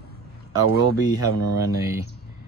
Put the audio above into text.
I will be having to run a